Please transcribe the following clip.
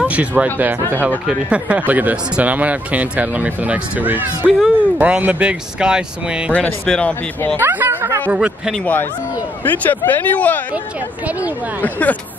She's right there with the Hello Kitty. Look at this. So now I'm gonna have can tatted on me for the next 2 weeks. Woohoo! We're on the big sky swing. We're gonna spit on people. We're with Pennywise. Yeah. Bitch at Pennywise. Bitch at Pennywise.